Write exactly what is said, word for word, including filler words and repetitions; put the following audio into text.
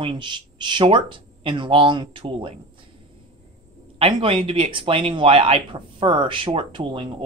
Sh- short and long tooling. I'm going to be explaining why I prefer short tooling.